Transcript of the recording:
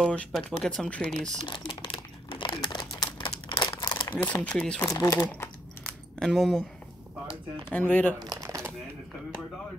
But we'll get some treaties. We'll get some treaties for the Boo Boo and Momo and Veda. And then it's coming for $1.